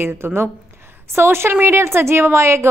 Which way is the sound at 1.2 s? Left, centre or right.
Right.